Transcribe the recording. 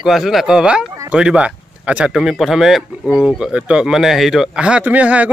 কোৱাচোন আকৌ এবাৰ কৈ দিবা। আচ্ছা, তুমি প্ৰথমে মানে হেৰিটো আহা, তুমি আহা।